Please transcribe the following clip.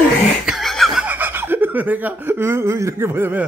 내가 이런 게 뭐냐면.